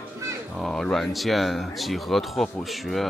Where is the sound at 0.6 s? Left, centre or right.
Centre.